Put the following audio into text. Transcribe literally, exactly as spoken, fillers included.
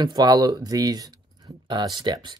And follow these uh, steps.